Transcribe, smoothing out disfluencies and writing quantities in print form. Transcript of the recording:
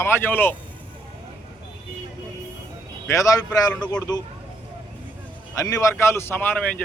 సమాజంలో భేదాభిప్రాయాలు ఉండకూడదు, అన్ని వర్గాలు సమానమే అని.